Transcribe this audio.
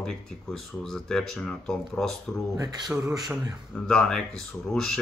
Objekti koji su zatečeni na tom prostoru. Neki su rušeni. Da, neki su rušeni.